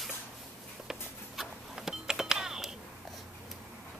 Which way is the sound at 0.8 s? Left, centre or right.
Centre.